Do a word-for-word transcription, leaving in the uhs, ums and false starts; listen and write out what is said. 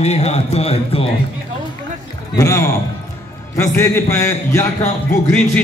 Miha, to je to. Bravo. Naslednji pa je Jaka Vogrinčič.